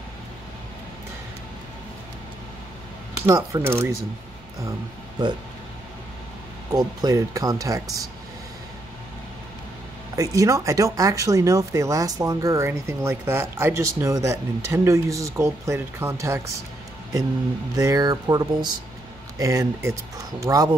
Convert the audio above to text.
Not for no reason, but gold-plated contacts. You know, I don't actually know if they last longer or anything like that. I just know that Nintendo uses gold-plated contacts in their portables, and it's probably